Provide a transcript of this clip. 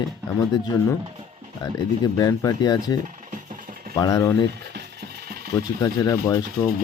আমাদের জন্য। আর এদিকে ব্যান্ড পার্টি আছে, পাড়ার অনেক কচিকাঁচারা, বয়স্ক।